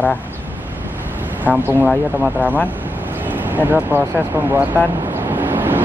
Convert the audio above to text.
Arah Kampung Melayu atau Matraman. Ini adalah proses pembuatan.